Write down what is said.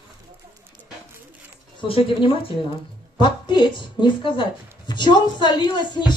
Слушайте внимательно. Подпеть, не сказать. В чем солилась.